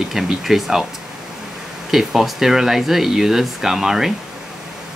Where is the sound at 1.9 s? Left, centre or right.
Centre.